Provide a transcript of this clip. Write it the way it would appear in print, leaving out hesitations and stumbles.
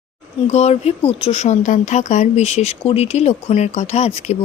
গর্ভে পুত্র সন্তান থাকার বিশেষ 20টি লক্ষণের কথা আজকে।